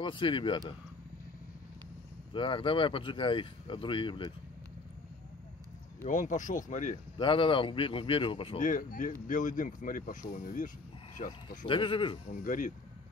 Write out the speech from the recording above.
Молодцы, ребята. Так, давай поджигай их от других, блядь. И он пошел, смотри. Да-да-да, он к берегу пошел. Белый дым, посмотри, пошел у него, видишь? Сейчас пошел. Да вижу, вижу. Он горит.